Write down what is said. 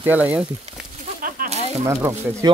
Tía la Jensi. Se me enronqueció.